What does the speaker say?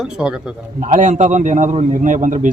ಸ್ವಾಗತ ಇದೆ. ನಾಳೆ ಅಂತದೊಂದು ಏನಾದರೂ ನಿರ್ಣಯ ಬಂದ್ರೆ.